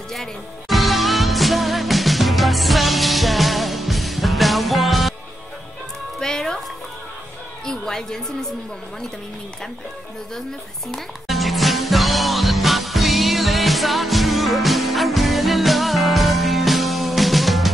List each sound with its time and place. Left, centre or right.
0.1 s music: centre
6.1 s music: centre
7.6 s a sound: centre
11.2 s music: centre